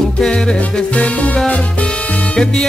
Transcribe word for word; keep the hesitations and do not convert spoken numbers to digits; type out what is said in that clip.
Mujeres de este lugar que tienen.